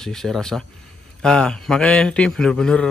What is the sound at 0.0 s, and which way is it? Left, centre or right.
Speech, centre.